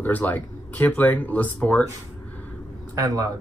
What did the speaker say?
There's like Kipling, Le Sport, and Lugz.